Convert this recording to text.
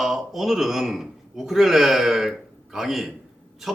오늘은 우쿨렐레 강의 첫